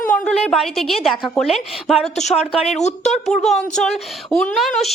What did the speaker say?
মণ্ডলের বাড়িতে গিয়ে দেখা করলেন ভারত সরকারের উত্তর পূর্ব অঞ্চল উন্নয়ন ও।